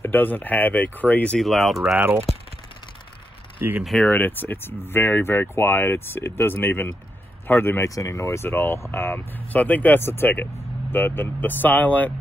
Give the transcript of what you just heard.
It doesn't have a crazy loud rattle. You can hear it. It's very, very quiet. It doesn't even, hardly makes any noise at all. So I think that's the ticket. The silent,